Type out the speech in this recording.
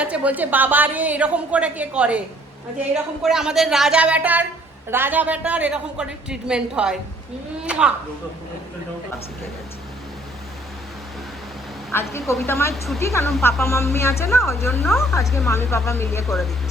বলছে বাবা রে এরকম করে কে করে, বলছে এরকম করে আমাদের রাজা ব্যাটার এরকম করে ট্রিটমেন্ট হয়। শিখে গেছে। আজকে কবিতা মায়ের ছুটি, কারণ পাপা মাম্মি আছে না, ওই জন্য আজকে মামি পাপা মিলিয়ে করে দিচ্ছে।